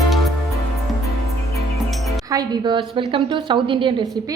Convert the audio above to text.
Hi viewers, welcome to South Indian recipe.